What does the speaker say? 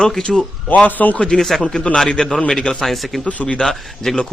কিছু অসংখ্য জিনিস এখন কিন্তু নারীদের ধরুন মেডিকেল সায়েন্সে কিন্তু সুবিধা যেগুলো।